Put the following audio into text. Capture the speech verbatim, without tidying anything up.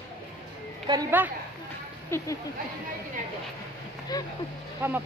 ꯀꯔꯤꯕ? ꯐꯝꯃ.